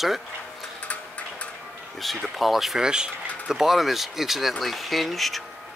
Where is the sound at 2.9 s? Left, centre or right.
Centre.